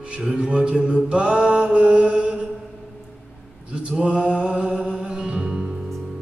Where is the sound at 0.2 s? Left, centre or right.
Right.